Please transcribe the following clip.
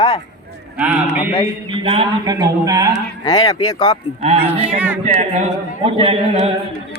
มีน้ำมีขนมนะ ไอ้น่ะพี่ก๊อฟ นี่ขนมแจกเหรอ โอ้ แจกเลยเหรอ